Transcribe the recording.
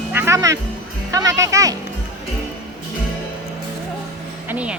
อ่ะเข้ามา เข้ามาใกล้ๆ อันนี้ไง